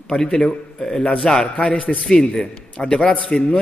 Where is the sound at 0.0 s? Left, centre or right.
Centre.